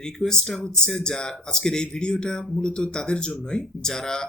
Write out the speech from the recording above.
রিকোয়েস্টটা হচ্ছে, যা আজকের এই ভিডিওটা মূলত তাদের জন্যই যারা